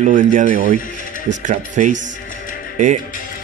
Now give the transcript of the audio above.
Del día de hoy, Scrapface.